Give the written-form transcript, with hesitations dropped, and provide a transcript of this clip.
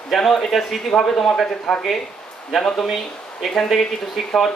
যেন এটা স্মৃতিভাবে তোমার কাছে থাকে, যেন তুমি এখান থেকে কিছু শিক্ষা।